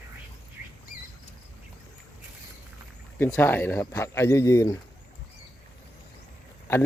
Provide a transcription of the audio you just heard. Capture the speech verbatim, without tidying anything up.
ขึ้นช่ายนะครับ ผักอายุยืน